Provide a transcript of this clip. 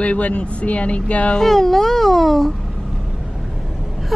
We wouldn't see any goat. Hello.